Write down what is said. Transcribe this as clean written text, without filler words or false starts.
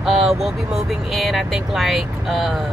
We'll be moving in, I think, like